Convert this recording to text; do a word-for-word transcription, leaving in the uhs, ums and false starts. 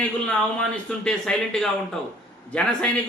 సైనికులను అవమానిస్తుంటే సైలెంట్గా ఉంటావు. జన సైనికులు.